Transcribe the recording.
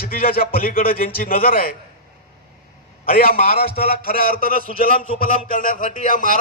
क्षितिजाच्या पलीकडे ज्यांची नजर आहे आणि या महाराष्ट्राला खऱ्या अर्थानं सुजलाम सुफलाम करण्यासाठी या.